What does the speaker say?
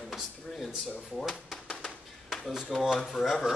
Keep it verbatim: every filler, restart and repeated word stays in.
Minus three and so forth. Those go on forever.